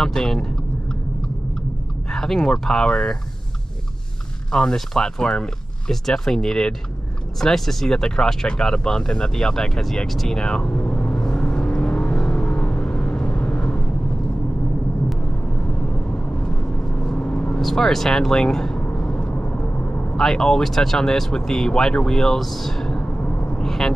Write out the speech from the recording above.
Something, having more power on this platform is definitely needed. It's nice to see that the Crosstrek got a bump and that the Outback has EXT now. As far as handling, I always touch on this with the wider wheels.